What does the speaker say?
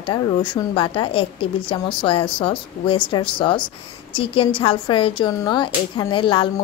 রসুন বাটা, 1 টেবিল চামচ soya sauce, oyster sauce. Chicken ঝাল ফ্রাইয়ের জন্য এখানে লাল।